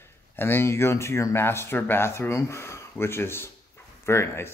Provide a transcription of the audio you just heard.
And then you go into your master bathroom, which is very nice.